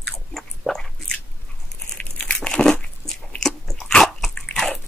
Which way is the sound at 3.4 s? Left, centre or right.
Centre.